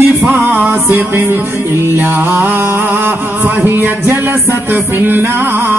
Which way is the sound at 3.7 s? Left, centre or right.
Right.